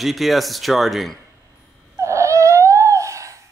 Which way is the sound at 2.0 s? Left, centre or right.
Right.